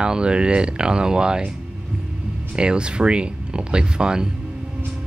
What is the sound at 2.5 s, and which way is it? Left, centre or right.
Speech, centre.